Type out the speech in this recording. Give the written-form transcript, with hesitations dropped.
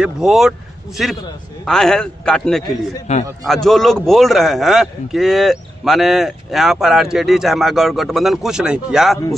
ये वोट सिर्फ आए हैं काटने के लिए। और जो लोग बोल रहे हैं कि माने यहाँ पर आरजेडी चाहे महागठबंधन कुछ नहीं किया,